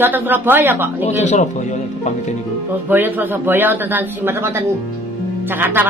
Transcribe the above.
Wonten Surabaya kok niki. Oh, teng Surabaya pamit niku. Surabaya wonten Simerem wonten Jakarta.